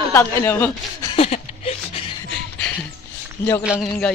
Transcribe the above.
Tangina mo. Joke lang yun, guys.